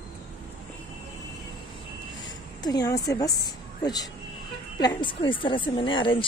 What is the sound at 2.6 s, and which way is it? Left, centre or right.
Speech, centre.